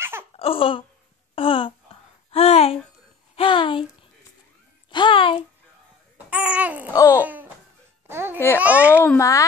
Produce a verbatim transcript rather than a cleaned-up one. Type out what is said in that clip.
Oh, oh, hi, hi, hi. Oh, oh my.